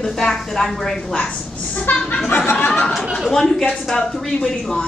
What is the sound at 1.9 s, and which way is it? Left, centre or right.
Speech, left.